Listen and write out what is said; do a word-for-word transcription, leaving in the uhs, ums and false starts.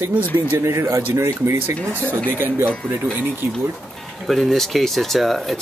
Signals being generated are generic MIDI signals, so they can be outputted to any keyboard. But in this case, it's a, it's